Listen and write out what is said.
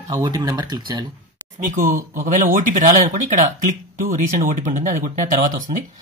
ఆ OTP number click చేయాలి. మీకు ఒకవేళ ఓటీపీ రాలేదనుకోండి, ఇక్కడ click to recent OTP ఉంటుంది, అది కొట్టిన తర్వాత వస్తుంది.